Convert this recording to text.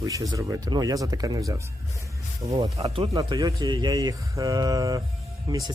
Щось зробити. Ну, я за таке не взявся. Вот. А тут на Тойоті я їх місяць.